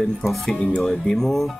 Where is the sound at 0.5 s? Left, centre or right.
Centre.